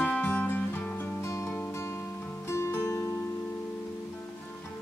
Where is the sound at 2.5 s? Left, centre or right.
Left.